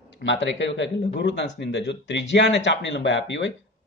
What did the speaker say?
માત્ર એક જ વખત કે લઘુવૃત્તાંશની અંદર જો ત્રિજ્યા અને ચાપની લંબાઈ આપી હોય.